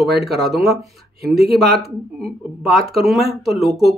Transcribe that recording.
Provide करा दूंगा। हिंदी की बात करूं मैं तो लोको।